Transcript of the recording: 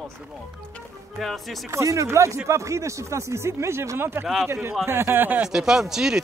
C'est une blague, j'ai pas pris de substance illicite, mais j'ai vraiment percuté quelqu'un. C'était pas un petit, il